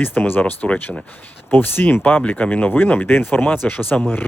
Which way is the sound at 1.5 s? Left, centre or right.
Left.